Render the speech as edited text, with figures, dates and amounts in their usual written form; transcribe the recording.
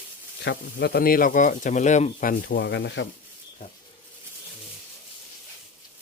ครับ แล้วตอนนี้เราก็จะมาเริ่มปั่นถั่วกันนะครับ ครับ